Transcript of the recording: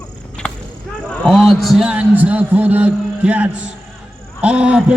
Oh, chance for the catch. Oh.